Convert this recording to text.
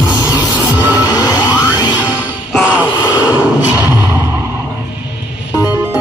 Ah.